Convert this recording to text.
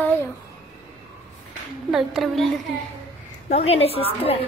ഉണ്ടോ ഇത്ര വലുത്? നോക്ക് എന്റെ സിസ്റ്റർ.